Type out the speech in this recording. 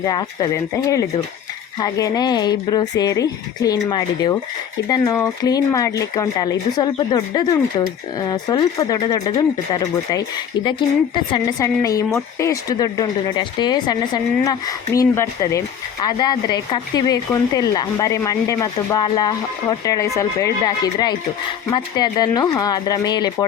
ಆಗ್ತದೆ ಅಂತ ಹೇಳಿದರು. ಹಾಗೆಯೇ ಇಬ್ಬರು ಸೇರಿ ಕ್ಲೀನ್ ಮಾಡಿದೆವು. ಇದನ್ನು ಕ್ಲೀನ್ ಮಾಡಲಿಕ್ಕೆ ಉಂಟಲ್ಲ, ಇದು ಸ್ವಲ್ಪ ದೊಡ್ಡದುಂಟು, ಸ್ವಲ್ಪ ದೊಡ್ಡ ದೊಡ್ಡದುಂಟು ತರಬೂತಾಯಿ. ಇದಕ್ಕಿಂತ ಸಣ್ಣ ಸಣ್ಣ, ಈ ಮೊಟ್ಟೆ ಎಷ್ಟು ದೊಡ್ಡ ಉಂಟು ನೋಡಿ, ಅಷ್ಟೇ ಸಣ್ಣ ಸಣ್ಣ ಮೀನು ಬರ್ತದೆ. ಅದಾದರೆ ಕತ್ತಿ ಬೇಕು ಅಂತಿಲ್ಲ, ಬರೀ ಮಂಡೆ ಮತ್ತು ಬಾಲ ಹೊಟ್ಟೆಯೊಳಗೆ ಸ್ವಲ್ಪ ಎಳ್ದು ಹಾಕಿದರೆ ಆಯಿತು. ಮತ್ತು ಅದನ್ನು ಅದರ ಮೇಲೆ.